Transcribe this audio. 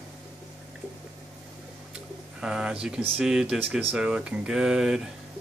As you can see, discus are looking good.